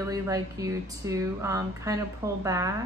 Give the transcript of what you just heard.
Really like you to kind of pull back.